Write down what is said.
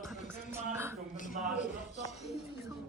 가벽 세팅.